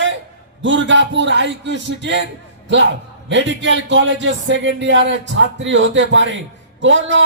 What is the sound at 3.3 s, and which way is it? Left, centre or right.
Speech, right.